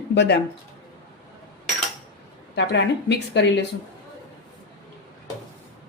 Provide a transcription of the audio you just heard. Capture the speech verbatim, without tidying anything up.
બદામ. તો આપણે આને મિક્સ કરી લેશું.